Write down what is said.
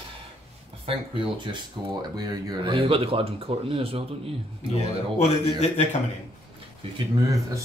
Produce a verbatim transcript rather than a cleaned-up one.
I think we'll just go where you're. Oh, you've got the Gladrim Court in there as well, don't you? yeah. No, they're all here. Well, they, they, they're coming in. So you could move this.